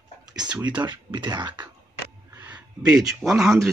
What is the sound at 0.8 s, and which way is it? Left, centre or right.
Speech, right.